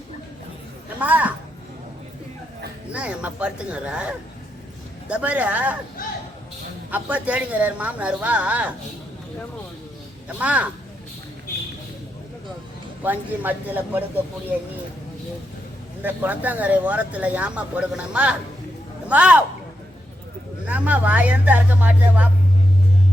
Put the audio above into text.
அம்மா, என்ன அம்மா படுத்துங்கிற? தபாரு அப்பா தேடிங்கிறார் மாமனார், வா அம்மா. பஞ்சு மத்தியில படுக்கக்கூடிய நீ இந்த குளத்தாங்கரை ஓரத்துல ஏமா படுக்கணுமா? அம்மா, என்னம்மா வாயந்து அறக்க மாட்டேன், வா.